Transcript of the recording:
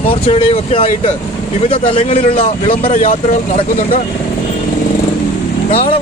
മോർച്ചയുടെയും ഒക്കെ ആയിട്ട് വിവിധ തലങ്ങളിലുള്ള വിളംബര യാത്രകൾ നടക്കുന്നുണ്ട്. നാളെ.